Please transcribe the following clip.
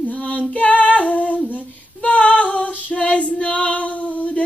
Angele vaše znade.